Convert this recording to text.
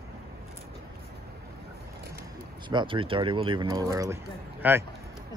It's about 3:30. We're leaving a little early. Hi.